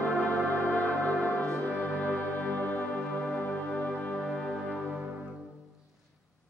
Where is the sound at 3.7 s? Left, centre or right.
Centre.